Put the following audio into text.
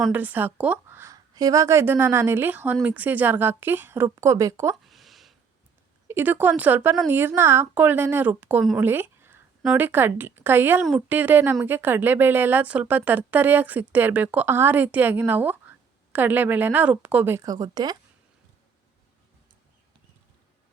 ಸಾಕು. ಇವಾಗ ಇದನ್ನು ನಾನಿಲ್ಲಿ ಒಂದು ಮಿಕ್ಸಿ ಜಾರ್ಗೆ ಹಾಕಿ ರುಬ್ಕೋಬೇಕು. ಇದಕ್ಕೊಂದು ಸ್ವಲ್ಪ ನೀರನ್ನ ಹಾಕ್ಕೊಳ್ದೇ ರುಬ್ಕೊಂಬಿಡಿ. ನೋಡಿ, ಕೈಯಲ್ಲಿ ಮುಟ್ಟಿದರೆ ನಮಗೆ ಕಡಲೆಬೇಳೆ ಎಲ್ಲ ಸ್ವಲ್ಪ ತರ್ತರಿಯಾಗಿ ಸಿಗ್ತಾ ಇರಬೇಕು. ಆ ರೀತಿಯಾಗಿ ನಾವು ಕಡಲೆಬೇಳೆನ ರುಬ್ಕೋಬೇಕಾಗುತ್ತೆ.